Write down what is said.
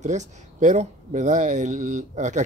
Pero, ¿verdad?